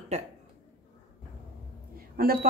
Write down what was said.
அந்த.